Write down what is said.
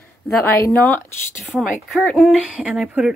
that I notched for my curtain, and I put it